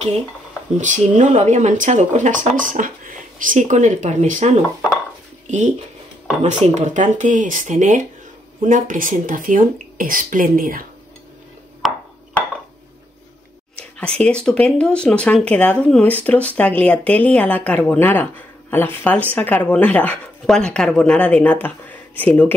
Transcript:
Que si no lo había manchado con la salsa, sí con el parmesano. Y lo más importante es tener una presentación espléndida. Así de estupendos nos han quedado nuestros tagliatelli a la carbonara, a la falsa carbonara o a la carbonara de nata. Si no